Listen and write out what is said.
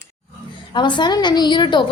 അവസാനം ഞാൻ ഈ ഒരു ടോപ്പ്.